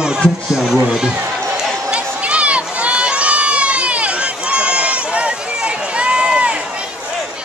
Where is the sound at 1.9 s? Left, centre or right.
Right.